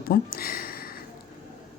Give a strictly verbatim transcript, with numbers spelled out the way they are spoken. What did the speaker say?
இருப்போம்.